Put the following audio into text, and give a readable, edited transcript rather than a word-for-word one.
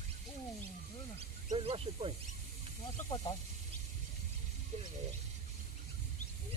Oh, Bruno. Don't rush it, boy. No, I took my time. Get in there.